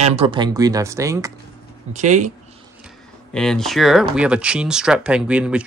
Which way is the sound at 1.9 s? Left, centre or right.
Right.